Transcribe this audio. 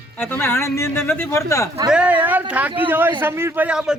આ તમે આણંદની અંદર નથી ફરતા. એ યાર, થાકી જવાય સમીરભાઈ આ.